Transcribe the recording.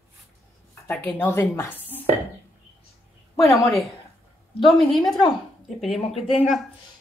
Hasta que no den más. Bueno, amores, 2 milímetros, esperemos que tenga.